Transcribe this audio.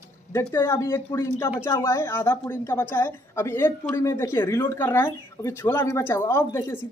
देखते हैं अभी एक पूड़ी इनका बचा हुआ है, आधा पूड़ी इनका बचा है। अभी एक पूड़ी में देखिए रिलोड कर रहे हैं, अभी छोला भी बचा हुआ है। अब देखिए।